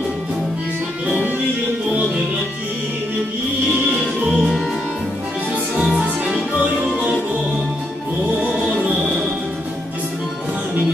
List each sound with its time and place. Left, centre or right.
1.0 s music: right
4.3 s music: centre
5.9 s music: right